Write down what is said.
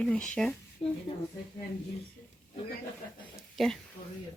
İn aşağı. Gel.